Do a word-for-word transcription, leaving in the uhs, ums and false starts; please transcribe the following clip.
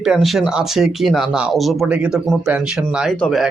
Pension আছে কি না? না, ওজোপাডিকে তো কোনো পেনশন নাই, তবে।